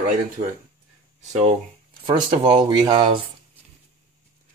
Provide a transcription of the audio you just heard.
Right into it. So first of all, we have